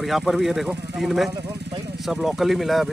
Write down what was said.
और यहाँ पर भी ये देखो टीन में सब लोकल ही मिला है अभी।